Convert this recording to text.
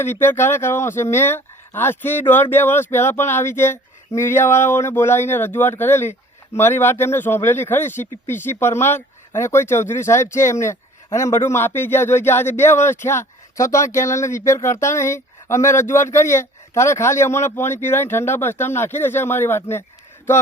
Repair ક્યારે કરવામાં આવશે? મેં આજથી 1.5-2 વર્ષ પહેલાં પણ આવી રીતે મીડિયાવાળાઓને બોલાવીને રજૂઆત કરેલી. મારી વાત એમને સાંભળેલી ખરી. પીસી પરમાર અને કોઈ ચૌધરી સાહેબ છે એમને, અને બધું માપી ગયા, જોઈ ગયા. આજે 2 વર્ષ થયા છતાં કેનલને રિપેર કરતા નહીં. અમે રજૂઆત કરીએ ત્યારે ખાલી અમને પાણી પીવડાવીને ઠંડા બસ્તામાં નાખી દેશે અમારી વાતને. તો.